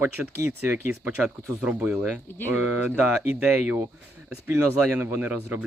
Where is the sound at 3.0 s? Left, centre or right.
Right.